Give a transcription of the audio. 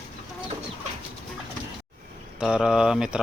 तर मित्रांनो.